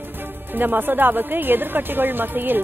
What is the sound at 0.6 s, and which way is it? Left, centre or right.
A woman's voice, right.